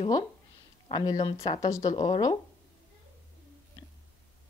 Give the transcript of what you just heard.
عاملين لهم 19 الاورو.